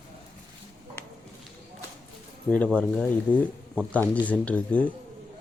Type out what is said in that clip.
வீடை பாருங்கள். இது மொத்தம் 5 சென்ட் இருக்குது.